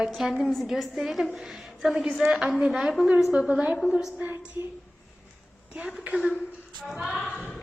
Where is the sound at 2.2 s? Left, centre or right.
Centre.